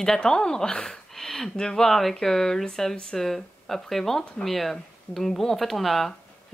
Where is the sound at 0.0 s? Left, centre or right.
Centre.